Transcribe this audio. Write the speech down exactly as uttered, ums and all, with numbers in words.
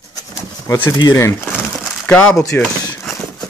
Wat zit hierin? Kabeltjes.